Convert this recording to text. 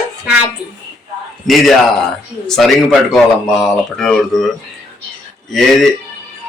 నాది. నీదా? సరిగ్గా పట్టుకోవాలమ్మా, అలా పట్టుకోకూడదు. ఏది?